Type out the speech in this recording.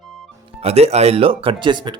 అదే ఆయిల్లో కట్ చేసి పెట్టు.